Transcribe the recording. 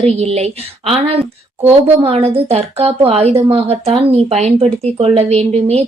இல்லை. ஆனால் கோபமானது தற்காப்பு ஆயுதமாகத்தான் நீ பயன்படுத்திக் கொள்ள வேண்டுமே.